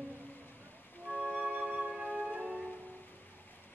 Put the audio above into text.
(no speech)